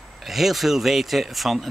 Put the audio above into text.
Heel veel weten van